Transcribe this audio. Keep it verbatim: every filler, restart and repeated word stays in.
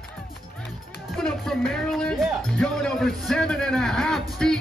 Coming up from Maryland, yeah. Going over seven and a half feet.